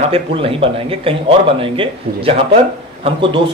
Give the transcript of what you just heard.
पे पुल नहीं बनाएंगे, कहीं और बनाएंगे जहां पर हमको 200।